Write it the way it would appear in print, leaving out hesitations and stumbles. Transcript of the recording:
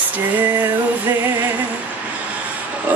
Still there.